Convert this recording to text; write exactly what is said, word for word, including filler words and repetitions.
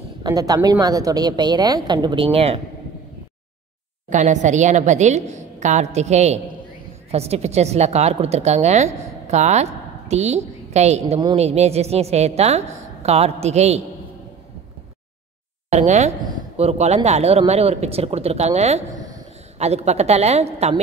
அந்த தமிழ் மாதத்துடைய பெயரை கண்டுபிடிங்க. இதுக்கான சரியான பதில் கார்த்திகை. ஃபஸ்ட்டு பிக்சர்ஸில் கார் கொடுத்துருக்காங்க. கார், தி, கை, இந்த மூணு இமேஜஸையும் சேர்த்தா கார்த்திகை. பாருங்க, ஒரு குழந்தை அழுகிற மாதிரி ஒரு பிக்சர் கொடுத்துருக்காங்க. அதுக்கு பக்கத்தால் தமிழ்.